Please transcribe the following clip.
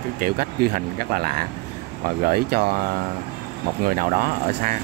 Cái kiểu cách ghi hình rất là lạ và gửi cho một người nào đó ở xa.